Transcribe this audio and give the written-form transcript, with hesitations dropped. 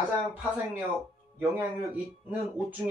가장 파생력, 영향력 있는 옷 중에.